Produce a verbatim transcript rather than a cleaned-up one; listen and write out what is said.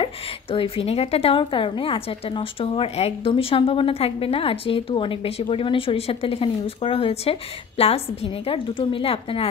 তো এই ভিনেগারটা দেওয়ার কারণে আচারটা নষ্ট হওয়ার একদমই সম্ভাবনা থাকবে না। আর যেহেতু অনেক বেশি পরিমাণে সরিষার তেল এখানে ইউজ করা হয়েছে, প্লাস ভিনেগার দুটো মিলে আপনারা।